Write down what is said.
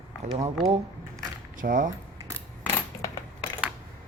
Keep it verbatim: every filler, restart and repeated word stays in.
가정하고, 자.